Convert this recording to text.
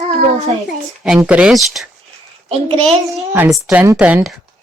Prophets. Encouraged. Encouraged. And strengthened.